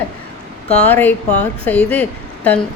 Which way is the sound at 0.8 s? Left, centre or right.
Centre.